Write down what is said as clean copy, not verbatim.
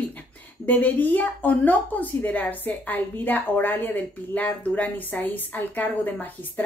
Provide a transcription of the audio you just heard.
¿Debería o no considerarse a Elvira Oralia del Pilar Durán y Saiz al cargo de magistrada?